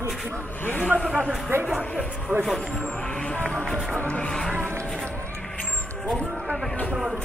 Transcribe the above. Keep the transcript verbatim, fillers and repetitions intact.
に、ミニマット全員で拍手お願いします。ごふんかんだけのショーです。